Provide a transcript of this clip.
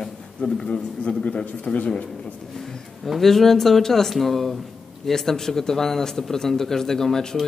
Zadebiutować? Czy w to wierzyłeś po prostu? No, wierzyłem cały czas, no. Jestem przygotowany na 100% do każdego meczu.